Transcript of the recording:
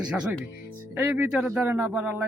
শেষ হইবে। এই ভিতরে ধরেন আবার আল্লাহ।